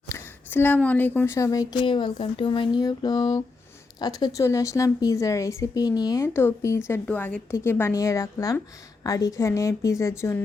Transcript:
আসসালামু আলাইকুম সবাইকে, welcome to my new blog. আজকে চলে আসলাম পিৎজার রেসিপি নিয়ে। তো পিৎজার ডো আগের থেকে বানিয়ে রাখলাম, আর এখানে পিৎজার জন্য।